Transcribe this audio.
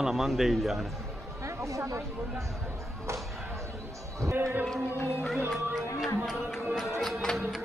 Aman değil yani.